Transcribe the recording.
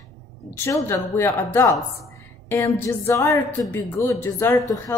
children, we are adults. And desire to be good, desire to help.